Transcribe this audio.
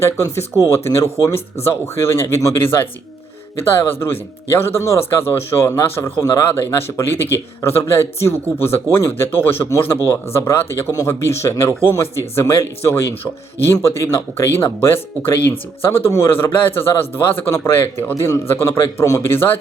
Конфісковувати нерухомість за ухилення від мобілізації. Вітаю вас, друзі! Я вже давно розказував, що наша Верховна Рада і наші політики розробляють цілу купу законів для того, щоб можна було забрати якомога більше нерухомості, земель і всього іншого. Їм потрібна Україна без українців. Саме тому розробляються зараз два законопроекти: один законопроект про мобілізацію.